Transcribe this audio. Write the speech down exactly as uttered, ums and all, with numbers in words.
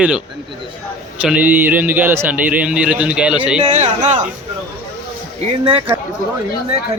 చూడండి, ఇది ఇరవై ఎనిమిది కాయలు వస్తాయండి. ఇరవై ఎనిమిది, ఇరవై తొమ్మిది కాయలు వస్తాయి. ఈయనే ఇప్పుడు ఈయనే.